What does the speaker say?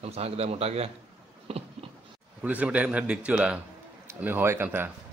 ᱟᱢ ᱥᱟᱦᱟ ᱠᱮᱫᱟ ᱢᱚᱴᱟ ᱜᱮᱭᱟ᱾ ᱯᱩᱞᱤᱥ ᱨᱮ ᱢᱤᱫᱴᱮᱱ ᱦᱮᱡ ᱠᱟᱱ ᱛᱟᱦᱮᱸᱫ ᱰᱮᱠᱪᱤ ᱣᱟᱞᱟ, ᱩᱱᱤ ᱦᱚᱦᱚᱭᱮᱫ ᱠᱟᱱ ᱛᱟᱦᱮᱸᱫ᱾